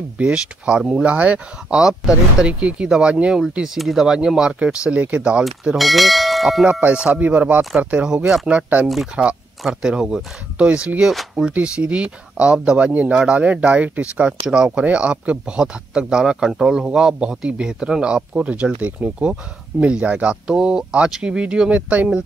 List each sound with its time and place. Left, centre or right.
0.2 s speech: centre
5.4 s bell: centre
6.7 s speech: centre
8.8 s bell: centre
9.6 s speech: centre